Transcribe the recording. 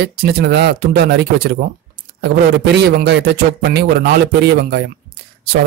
சின்ன சின்னதாக துண்டாக நறுக்கி வச்சுருக்கோம். அதுக்கப்புறம் ஒரு பெரிய வெங்காயத்தை சோக் பண்ணி ஒரு 4 பெரிய வெங்காயம். ஸோ.